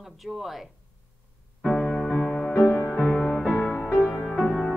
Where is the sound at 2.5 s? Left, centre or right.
Left.